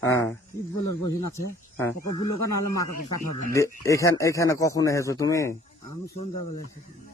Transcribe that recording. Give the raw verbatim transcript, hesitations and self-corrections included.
হ্যাঁ। ইকবলের বহিন আছে। হ্যাঁ। ওকে বললো, নাহলে মাকে পাঠাবে। দিয়ে এখানে এখানে কখন এসেছো তুমি? আমি সন্ধ্যাবেলা এসেছি।